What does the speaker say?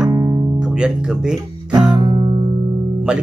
Kemudian ke B, kembali.